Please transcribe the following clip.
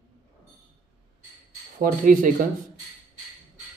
For 3 seconds.